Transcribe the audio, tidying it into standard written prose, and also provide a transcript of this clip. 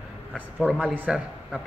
A formalizar la